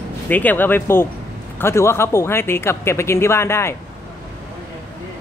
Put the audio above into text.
ตีเก็บกันไปปลูกเขาถือว่าเขาปลูกให้ตีกลับเก็บไปกินที่บ้านได้